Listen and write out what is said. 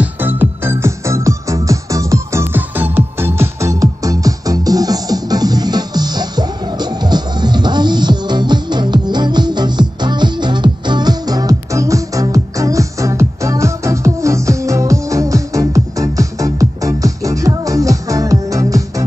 Maligaw man ang landas ay hahanapin ang kalsada patungo sa'yo. Ikaw ang daan.